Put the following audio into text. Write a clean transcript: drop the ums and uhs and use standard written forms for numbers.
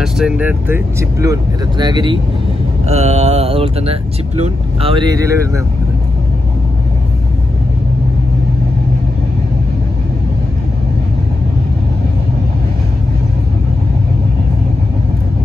മഹാരാഷ്ട്രന്റെ അടുത്ത് ചിപ്ലൂൻ, രത്നാഗിരി, അതുപോലെ തന്നെ ചിപ്ലൂൻ ആ ഒരു ഏരിയയിൽ വരുന്നത്.